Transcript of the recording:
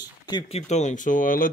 Keep telling. So I let.